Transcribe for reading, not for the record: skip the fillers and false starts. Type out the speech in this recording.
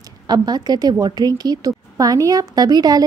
अब बात करते हैं वाटरिंग की, तो पानी आप तभी डालें।